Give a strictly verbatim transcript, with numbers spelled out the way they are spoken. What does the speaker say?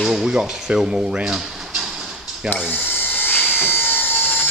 We got to film all round going.